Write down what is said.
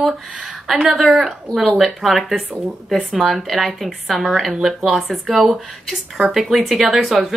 Another little lip product this month, and I think summer and lip glosses go just perfectly together, so I was